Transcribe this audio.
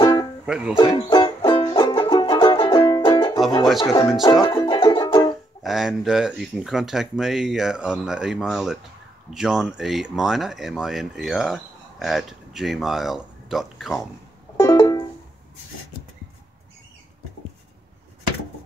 Great little thing. I've always got them in stock. And you can contact me on email at John E. Miner, M-I-N-E-R, at gmail.com.